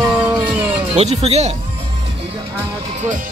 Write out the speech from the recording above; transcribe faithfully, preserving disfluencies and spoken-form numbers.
What'd you forget? I have to put.